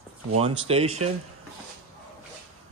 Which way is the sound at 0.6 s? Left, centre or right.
Centre.